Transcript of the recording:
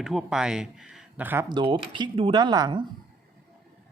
ทั่วไปนะครับโดพลิกดูด้านหลัง